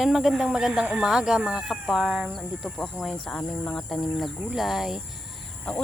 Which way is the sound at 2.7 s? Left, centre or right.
Centre.